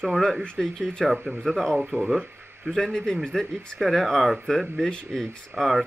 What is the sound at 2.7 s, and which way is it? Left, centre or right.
A man's voice, centre.